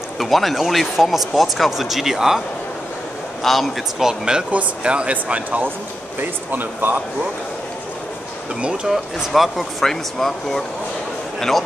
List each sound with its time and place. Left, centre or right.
0.2 s speech: centre
3.4 s speech: centre
4.5 s speech: right
6.5 s speech: right
8.8 s speech: centre